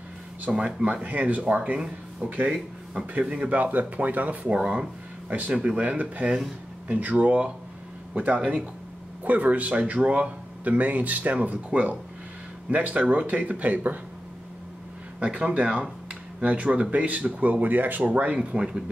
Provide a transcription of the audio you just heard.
So my hand is arcing, okay? I'm pivoting about that point on the forearm. I simply land the pen and draw, without any quivers, I draw the main stem of the quill. Next, I rotate the paper. I come down and I draw the base of the quill where the actual writing point would be.